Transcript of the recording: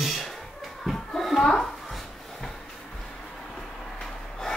Guck mal.